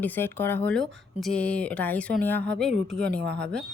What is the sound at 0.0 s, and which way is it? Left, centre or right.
Speech, centre.